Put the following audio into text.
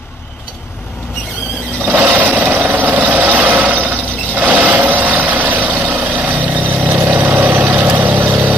(no speech)